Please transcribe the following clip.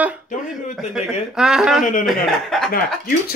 Don't hit me with the nigga. No. No, you.